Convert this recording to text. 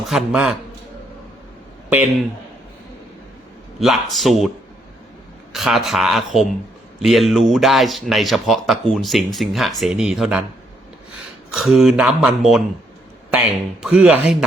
คัญมาก เป็น หลักสูตร คาถาอาคมเรียนรู้ได้ในเฉพาะตระกูลสิงห์สิงหเสนีเท่านั้น คือน้ำมันมนต์แต่งเพื่อให้